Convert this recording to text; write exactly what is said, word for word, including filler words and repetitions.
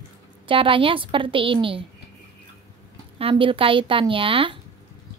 Caranya seperti ini. Ambil kaitannya.